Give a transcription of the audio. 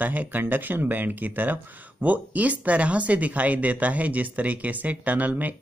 है conduction band की तरफ, वो इस तरह से दिखाई देता है जिस तरीके से टनल में।